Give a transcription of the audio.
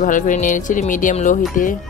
ভালো করে নেড়ে চেড়ে মিডিয়াম লো হিটে।